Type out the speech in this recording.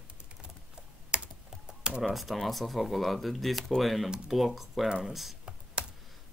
Orasida masofa bo'ladi. Displayni blok qilib qo'yamiz.